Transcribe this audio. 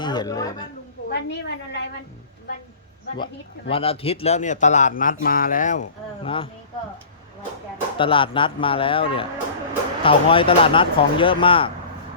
เห็นเลยเนี่ย วันนี้วันอะไรวันอาทิตย์ใช่ไหม วันอาทิตย์แล้วเนี่ย ตลาดนัดมาแล้ว เออ นะ วันนี้ก็วันจันทร์ ตลาดนัดมาแล้วเนี่ย เต่างอยตลาดนัดของเยอะมาก